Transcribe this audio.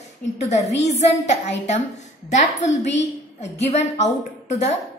Into the recent item that will be given out to the